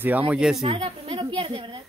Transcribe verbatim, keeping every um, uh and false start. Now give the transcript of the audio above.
Si vamos, Jessy. Salga primero pierde, ¿verdad?